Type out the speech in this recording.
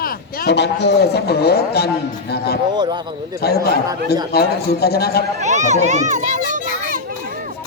สมันคือเสมอกันนะครับ โอ้ยว่าฝั่งนู้น ใช่หรือเปล่า1เอา1-0ใครชนะครับขอโทษที